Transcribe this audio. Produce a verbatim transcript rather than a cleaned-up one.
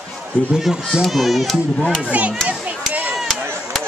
He'll pick up several. We'll see the ball is marked.